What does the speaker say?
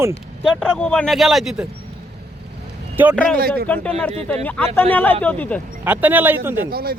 त्या ट्रक उभा गेलाय तिथं, तो ट्रक कंटेनर तिथं आता नेलाय तो तिथं, आता नेला इथून त्यांनी.